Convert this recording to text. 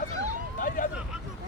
나이리 안으로.